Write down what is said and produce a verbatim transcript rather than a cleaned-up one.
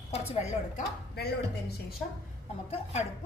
കുറച്ച് വെള്ളം എടുക്കാം. വെള്ളം എടുത്തതിന് ശേഷം നമുക്ക് അടുപ്പ്